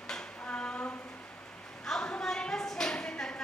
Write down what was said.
अब हमारे पास 6 बजे तक का।